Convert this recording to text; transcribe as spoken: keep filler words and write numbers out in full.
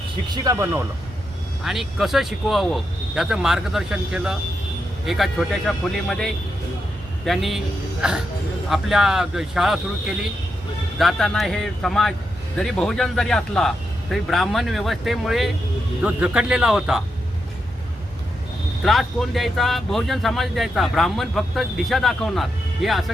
शिक्षिका बनवलं आणि कसं शिकवावं याचं मार्गदर्शन केलं. एका छोट्याशा खोलीमध्ये त्यांनी आपल्या शाळा सुरू केली. जाताना हे समाज जरी बहुजन जरी असला तरी ब्राह्मण व्यवस्थेमुळे जो जखडलेला होता, त्रास कोण द्यायचा? बहुजन समाज द्यायचा. ब्राह्मण फक्त दिशा दाखवणार. हे असं.